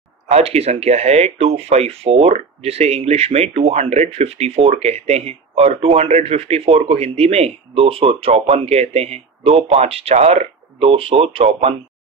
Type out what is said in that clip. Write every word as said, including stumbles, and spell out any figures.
आज की संख्या है दो सौ चौवन, जिसे इंग्लिश में दो सौ चौवन कहते हैं और दो सौ चौवन को हिंदी में दो सौ चौपन कहते हैं। दो पाँच चार दो सौ चौपन।